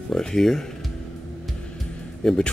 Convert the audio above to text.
Right here. In between.